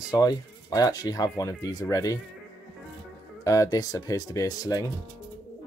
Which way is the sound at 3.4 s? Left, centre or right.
Centre.